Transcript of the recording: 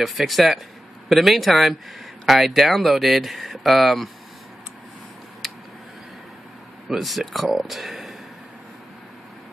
To fix that. But in the meantime, I downloaded, what is it called?